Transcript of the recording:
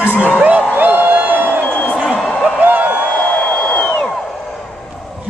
Nice one.